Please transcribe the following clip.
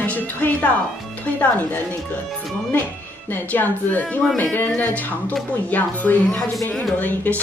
是推到你的那个子宫内。那这样子，因为每个人的长度不一样，所以它这边预留了一个。